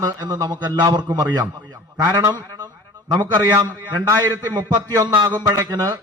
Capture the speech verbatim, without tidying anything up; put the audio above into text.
എന്ന് നമുക്ക് എല്ലാവർക്കും അറിയാം. കാരണം നമുക്കറിയാം, രണ്ടായിരത്തി മുപ്പത്തി ഒന്നാകുമ്പോഴേക്കിന്.